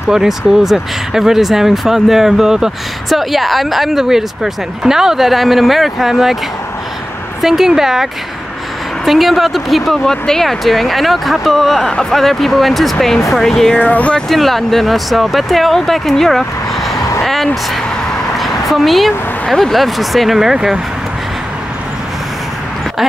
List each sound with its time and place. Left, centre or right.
0.1 s speech: centre
7.4 s speech: centre
13.7 s speech: left
14.3 s speech: centre
17.2 s vehicle: centre
18.4 s a sound: centre
19.4 s speech: centre